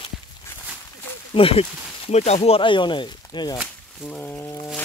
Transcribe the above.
មើលចៅហួតអីយោនេះ ឃើញអត់? ម៉ែ